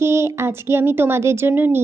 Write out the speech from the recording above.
আজকে আমি তোমাদের জন্য নিয়ে।